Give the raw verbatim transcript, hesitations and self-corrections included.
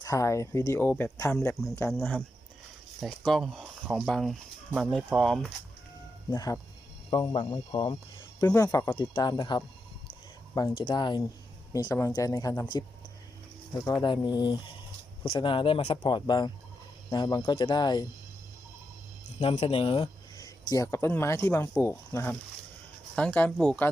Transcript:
ถ่ายวิดีโอแบบ time lapse เหมือนกันนะครับ แต่กล้องของบังมันไม่พร้อมนะครับ กล้องบังไม่พร้อม เพื่อนๆฝากกดติดตามนะครับ บังจะได้มีกำลังใจในการทำคลิป แล้วก็ได้มีโฆษณาได้มา support บังนะบังก็จะได้นำเสนอเกี่ยวกับต้นไม้ที่บังปลูกนะครับ ทั้งการปลูกการ